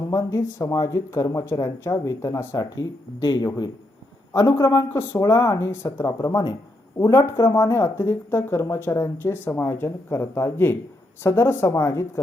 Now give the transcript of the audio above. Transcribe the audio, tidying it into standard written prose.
संबंधित समायोजित कर्मचाऱ्यांच्या वेतनासाठी देय होईल. अनुक्रमांक 16 आणि 17 प्रमाणे उलट क्रमाने अतिरिक्त कर्मचाऱ्यांचे समायोजन करता येईल. सदर समायोजित.